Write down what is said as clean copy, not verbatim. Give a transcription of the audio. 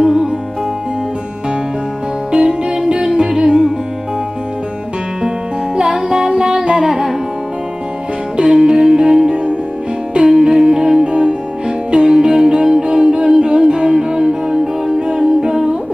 ルンルンルンルルンララララララルンルンルンルンルンルンルンルンルンルンルンルンルンルンルンルンルンルンルン。